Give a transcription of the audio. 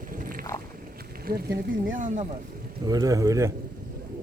Zevkini bilmeyen anlamaz. Öyle öyle.